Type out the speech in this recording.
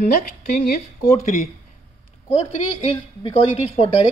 Next thing is code 3. Code 3 is because it is for direct.